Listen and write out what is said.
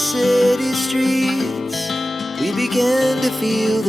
City streets, we began to feel.